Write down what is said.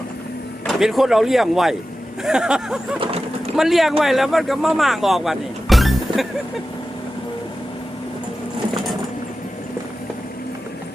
เป็นคนเอาเลี้ยงไว้ มันเลี้ยงไว้แล้วมันก็มาม้างออกบัดนี้